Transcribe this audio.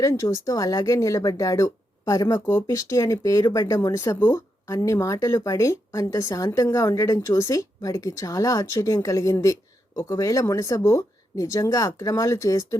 చూస్తూ అలాగే నిలబడ్డాడు. పరమ కోపిష్టి అని పేరుబడ్డ మునసబు అన్ని మాటలు పడి అంత శాంతంగా ఉండడం చూసి వాడికి చాలా ఆశ్చర్యం కలిగింది. ఒకవేళ మునసబు నిజంగా అక్రమాలు చేస్తూ.